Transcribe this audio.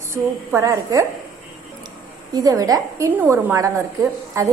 சூப்பராக இருக்குது. இதை விட இன்னும் ஒரு மாடல் இருக்குது. அது.